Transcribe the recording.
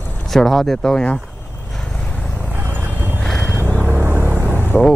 चढ़ा देता हूँ यहाँ। ओ।